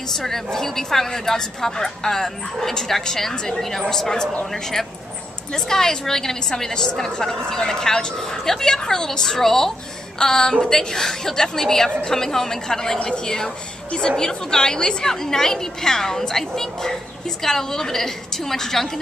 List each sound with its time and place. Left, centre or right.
0.1 s a woman's voice: centre
5.5 s a woman's voice: centre